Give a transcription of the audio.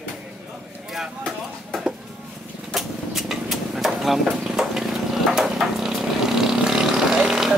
Lam.